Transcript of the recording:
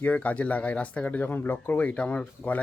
কীভাবে কাজে লাগাই। রাস্তাঘাটে যখন ব্লগ করবো, এটা আমার গলায়।